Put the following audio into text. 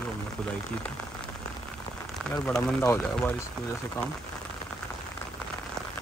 हमने खुदाई की थी यार, बड़ा मंदा हो जाएगा बारिश की वजह से काम।